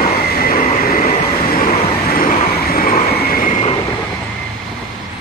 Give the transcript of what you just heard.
(no speech)